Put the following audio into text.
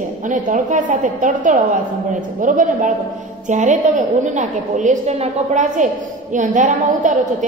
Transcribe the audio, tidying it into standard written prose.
અને તડકા સાથે તડતડ અવાજ સંભળાય છે. બરોબર ને બાળકો? જ્યારે તમે ઊનના કે પોલિએસ્ટરના કપડાં છે એ અંધારામાં ઉતારો છો.